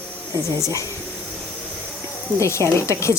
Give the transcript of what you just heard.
এই যে দেখি আরেকটা খেজুর।